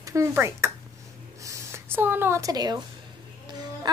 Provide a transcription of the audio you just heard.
Break. So I don't know what to do.